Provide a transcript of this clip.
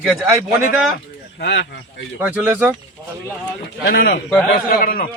ঠিক আছে, এই বনিতা, হ্যাঁ, কয় চলে এসো। না না, কয় পয়সা।